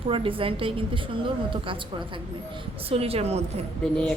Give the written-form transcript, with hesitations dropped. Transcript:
পুরো ডিজাইনটাই কিন্তু সুন্দর মতো কাজ করা থাকবে সলিডের মধ্যে। দেন এই।